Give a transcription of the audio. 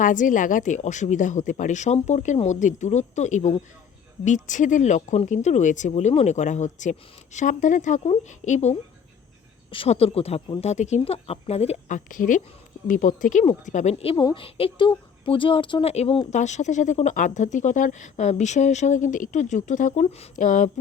কাজে লাগাতে অসুবিধা হতে পারে। সম্পর্কের মধ্যে দূরত্ব এবং বিচ্ছেদের লক্ষণ কিন্তু রয়েছে বলে মনে করা হচ্ছে। সাবধানে থাকুন এবং সতর্ক থাকুন, তাতে কিন্তু আপনাদের আখেরে বিপদ থেকে মুক্তি পাবেন। এবং একটু পুজো অর্চনা এবং তার সাথে সাথে কোনো আধ্যাত্মিকতার বিষয়ের সঙ্গে কিন্তু একটু যুক্ত থাকুন।